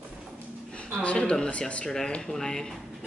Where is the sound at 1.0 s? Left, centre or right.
Left.